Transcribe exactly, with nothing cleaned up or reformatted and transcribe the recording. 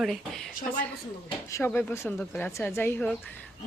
সবাই পছন্দ করে, সবাই পছন্দ করে। আচ্ছা যাই হোক।